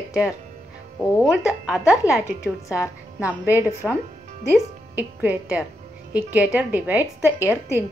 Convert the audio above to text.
All the other latitudes are numbered from this equator. Equator divides the earth.